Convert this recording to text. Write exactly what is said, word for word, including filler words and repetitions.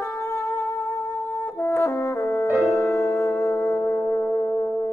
(no speech)